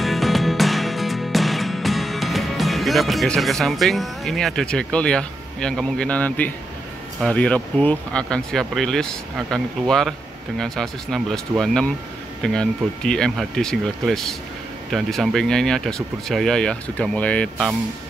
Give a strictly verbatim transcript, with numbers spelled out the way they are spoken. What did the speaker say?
Kita bergeser ke samping, ini ada Jekyll ya, yang kemungkinan nanti hari Rabu akan siap rilis, akan keluar dengan sasis enam belas dua puluh enam dengan bodi M H D single glass. Dan di sampingnya ini ada Subur Jaya ya, sudah mulai tam,